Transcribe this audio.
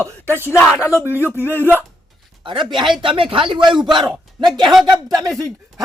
તે શીલા આટાનો બીડીઓ પીવે રહ્યો. અરે ભાઈ, તમે ખાલી હોય ઉભા રહો ને કહો કે તમે.